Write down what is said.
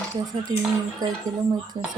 त्यासाठी मी काय केलं, मैत्रिणीसाठी.